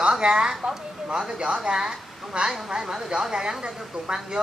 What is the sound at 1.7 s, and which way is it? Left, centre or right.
Speech, right.